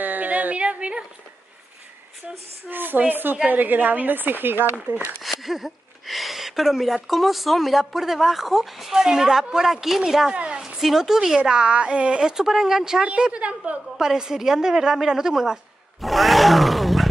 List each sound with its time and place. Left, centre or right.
0.0 s a sound: right
2.7 s a woman's voice: right
4.9 s a woman's voice: right
5.2 s speech: centre
10.3 s a woman's voice: right
10.8 s a woman's voice: centre
13.0 s a woman's voice: right
13.9 s a woman's voice: centre
16.0 s a sound: centre